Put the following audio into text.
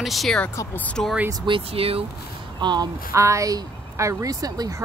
Want to share a couple stories with you. I recently